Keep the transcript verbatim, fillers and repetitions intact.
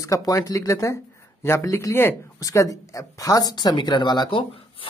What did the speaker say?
इसका पॉइंट लिख लेते हैं, यहाँ पे लिख लिए। उसके बाद फर्स्ट समीकरण वाला को।